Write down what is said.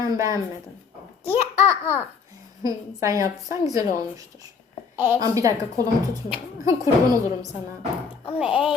Ben beğenmedim. A A. Sen yaptıysan güzel olmuştur. Evet. Ama bir dakika, kolumu tutma. Kurban olurum sana. Ama.